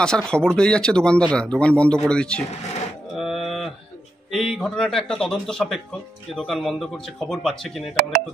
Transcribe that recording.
আসার খবর পেয়ে যাচ্ছে দোকানদাররা, দোকান বন্ধ করে দিচ্ছে। এই ঘটনাটা একটা তদন্ত সাপেক্ষ, যে দোকান বন্ধ করছে খবর পাচ্ছে কিনা এটা আমরা একটু।